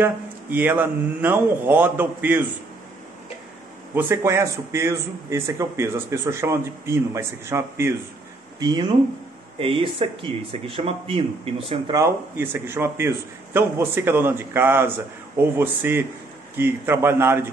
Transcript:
E ela não roda o peso. Você conhece o peso? Esse aqui é o peso. As pessoas chamam de pino, mas esse aqui chama peso. Pino é esse aqui chama pino, pino central, e esse aqui chama peso. Então você que é dona de casa, ou você que trabalha na área de